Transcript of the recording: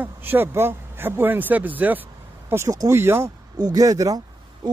شابه يحبوها النساء بزاف parce que قوية وقادرة.